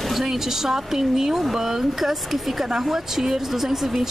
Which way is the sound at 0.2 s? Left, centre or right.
Centre.